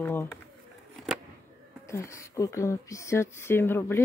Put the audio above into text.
Так, сколько? 57 рублей.